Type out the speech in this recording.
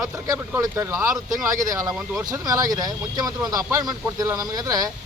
ಹತ್ರಕ್ಕೆ ಬಿಟ್ಕೊಳ್ಳಿದ್ದಾರೆ. 6 ತಿಂಗಳಾಗಿದೆ ಅಲ್ಲ, ಒಂದು ವರ್ಷದ ಮೇಲಾಗಿದೆ. ಮುಖ್ಯಮಂತ್ರಿ ಒಂದು ಅಪಾಯಿಂಟ್ಮೆಂಟ್ ಕೊಡ್ತಿಲ್ಲ ನಮಗೆ. ಅಂದರೆ.